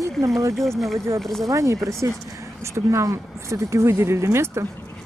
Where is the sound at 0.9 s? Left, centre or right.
Right.